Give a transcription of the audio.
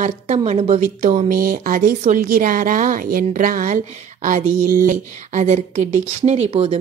அர்த்தம் அனுபவித்தோமே அதை சொல்கிறாரா என்றால் அது இல்லை. அதற்கு டிக்ஷனரி போதும்.